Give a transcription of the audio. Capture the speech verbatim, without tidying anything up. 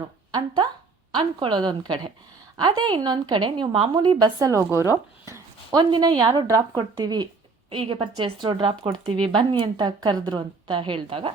ಅಂತ ಅಂದ್ಕೊಳ್ಳೋದೊಂದು ಕಡೆ. ಅದೇ ಇನ್ನೊಂದು ಕಡೆ ನೀವು ಮಾಮೂಲಿ ಬಸ್ಸಲ್ಲಿ ಹೋಗೋರು ಒಂದಿನ ಯಾರೋ ಡ್ರಾಪ್ ಕೊಡ್ತೀವಿ, ಹೀಗೆ ಪರಿಚಯಸ್ಥರು ಡ್ರಾಪ್ ಕೊಡ್ತೀವಿ ಬನ್ನಿ ಅಂತ ಕರೆದ್ರು ಅಂತ ಹೇಳಿದಾಗ.